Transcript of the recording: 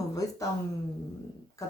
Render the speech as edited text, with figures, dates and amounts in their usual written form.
Весь там.